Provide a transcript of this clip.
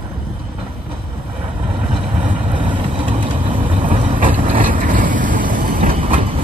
(no speech)